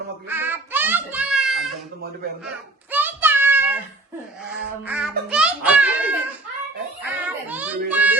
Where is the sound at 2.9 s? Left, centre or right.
Centre.